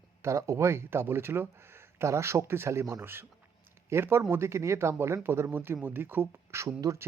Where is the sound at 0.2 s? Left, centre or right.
Right.